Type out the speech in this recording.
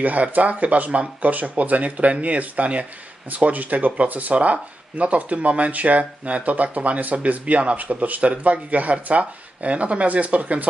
GHz, chyba że mam gorsze chłodzenie, które nie jest w stanie schłodzić tego procesora, no to w tym momencie to taktowanie sobie zbija na przykład do 4,2 GHz, natomiast jest podkręcone.